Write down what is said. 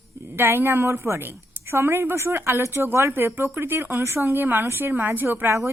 ডাইনামোর পরে। সমরেশ বসুর আলোচ্য গল্পে প্রকৃতির অনুষঙ্গে মানুষের মাঝেও।